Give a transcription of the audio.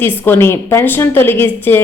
తీసుకొని పెన్షన్ తొలగించే.